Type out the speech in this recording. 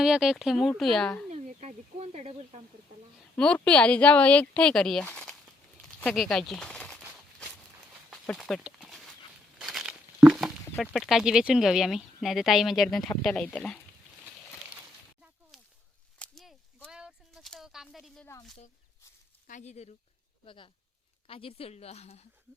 का एकठे मोटूया. कोणता डबल काम करताला? मोरटूया आधी जावं, एकठाई करूया सगळे काजी. पटपट पटपट काजी वेचून घेऊया मी, नाही तर ताई म्हणजे अर्धून थापट्याला येतला. ये गोव्यावरसून मस्त कामदार इलेलो आमचं काजी धरू. बघा, काजीर चढलो.